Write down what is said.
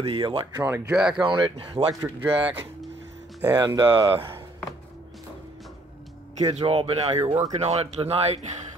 The electronic jack on it, electric jack, and kids have all been out here working on it tonight.